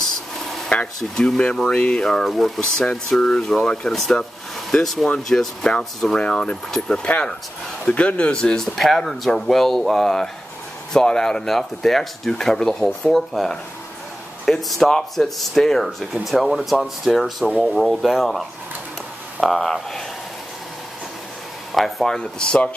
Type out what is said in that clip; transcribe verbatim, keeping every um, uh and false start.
Actually do memory or work with sensors or all that kind of stuff. This one just bounces around in particular patterns. The good news is the patterns are well uh, thought out enough that they actually do cover the whole floor plan. It stops at stairs. It can tell when it's on stairs so it won't roll down them. Uh, I find that the suction